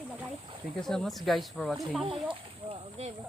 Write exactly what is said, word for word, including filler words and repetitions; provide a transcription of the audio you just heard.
Thank you so much guys for watching. Okay.